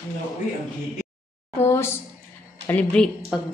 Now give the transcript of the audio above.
Tapos, palibre, pag.